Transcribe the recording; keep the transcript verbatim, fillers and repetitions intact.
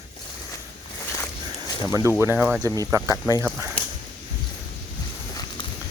เดี๋ยวมาดูนะครับว่าจะมีปลากัดไหมครับ